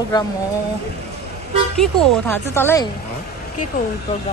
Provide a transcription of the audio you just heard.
Programme हो। के को हो थाहा छ तँलाई? के को प्रोग्राम?